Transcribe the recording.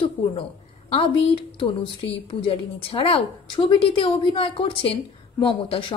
গুরুত্বপূর্ণ। আবির, তনুশ্রী, পূজারিনী ছাড়াও ছবিটিতে অভিনয় করছেন মমতা।